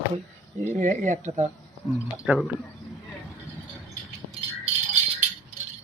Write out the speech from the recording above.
এই একটা তার। তারপর?